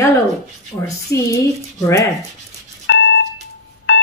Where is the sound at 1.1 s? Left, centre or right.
Left.